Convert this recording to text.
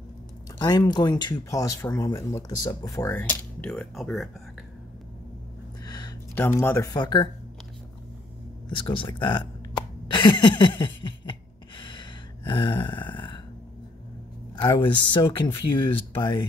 I'm going to pause for a moment and look this up before I do it. I'll be right back. Dumb motherfucker. This goes like that. I was so confused by